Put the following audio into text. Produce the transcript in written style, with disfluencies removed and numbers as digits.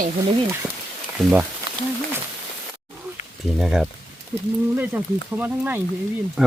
คุณได้วิน เห็นบ่ พี่นะครับ เป็นมือเลยจ้ะพี่เขามาทางในพี่วิน